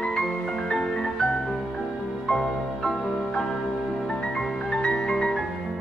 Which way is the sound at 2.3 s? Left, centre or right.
Centre.